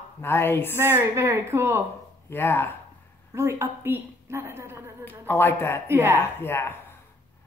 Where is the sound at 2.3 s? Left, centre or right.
Left.